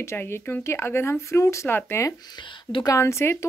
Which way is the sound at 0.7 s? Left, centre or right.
Left.